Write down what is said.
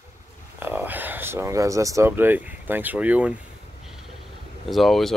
So guys, that's the update. Thanks for viewing. As always,